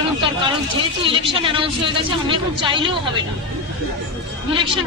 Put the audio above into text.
তার কারণ যেহেতু ইলেকশন অ্যানাউন্স হয়ে গেছে, আমি এখন চাইলেও হবে না। ইলেকশন।